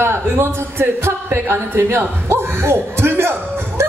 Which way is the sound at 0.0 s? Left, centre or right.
Right.